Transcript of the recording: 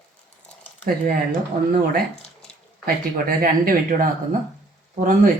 പരുവായുള്ളൂ. ഒന്നുകൂടെ പറ്റിക്കോട്ടെ. ഒരു 2 മിനിറ്റ് കൂടെ നമുക്കൊന്ന് തുറന്ന്.